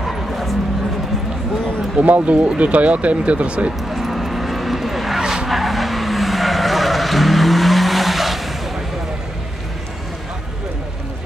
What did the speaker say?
O mal do Toyota é meter terceiro.